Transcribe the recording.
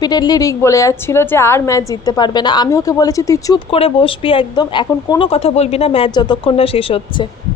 Repeatedly রিক বলে যাচ্ছিল যে আর ম্যাচ জিততে পারবে না। আমি ওকে বলেছি তুই চুপ করে বসবি একদম, এখন কোনো কথা বলবি না ম্যাচ যতক্ষণ না শেষ হচ্ছে।